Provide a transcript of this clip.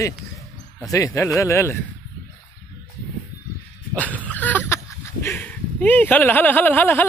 Así, dale, dale, dale. Jálala, jálala, jálala, jálala.